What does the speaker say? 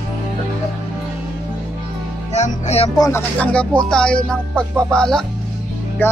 Ayan po, nakatanggap po tayo ng pagpapala.